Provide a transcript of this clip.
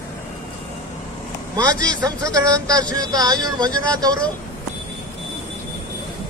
ಮಾಜಿ ಸಂಸದರಾದಂತಹ ಶ್ರೀಯುತ ಆಯೂರ್ ಮಂಜುನಾಥ್ ಅವರು.